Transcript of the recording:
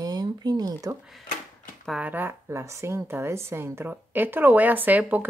Bien finito para la cinta del centro. Esto lo voy a hacer porque